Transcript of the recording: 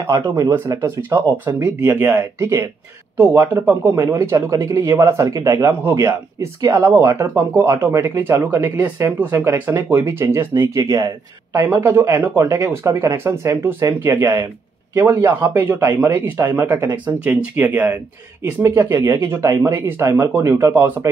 Auto manual selector switch का option भी दिया गया है, ठीक है। तो वाटर पंप को मैनुअली चालू करने के लिए ये वाला सर्किट डायग्राम हो गया। इसके अलावा वाटर पंप को ऑटोमेटिकली चालू करने के लिए same to same connection है, कोई भी चेंजेस नहीं किया गया है। टाइमर का जो एनो कॉन्टैक्ट है उसका भी connection same to same किया गया है। केवल यहाँ पे जो टाइमर है इस टाइमर का कनेक्शन चेंज किया गया है। इसमें क्या किया गया है कि जो टाइमर है इस टाइमर को neutral power supply